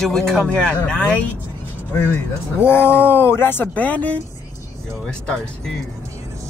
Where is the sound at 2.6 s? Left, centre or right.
Left.